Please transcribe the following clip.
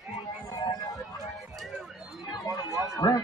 Grant.